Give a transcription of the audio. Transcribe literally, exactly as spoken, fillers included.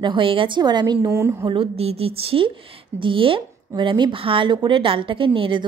হয়ে গেছে। এবার আমি নুন হলুদ দিয়ে দিচ্ছি, দিয়ে এবার আমি ভালো করে ডালটাকে নেড়ে দেবো।